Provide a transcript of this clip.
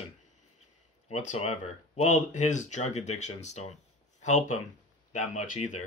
Whatsoever. Well, his drug addictions don't help him that much either.